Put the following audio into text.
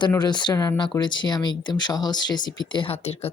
তো নুডলসটা রান্না করেছি আমি একদম সহজ রেসিপিতে, হাতের কাছে।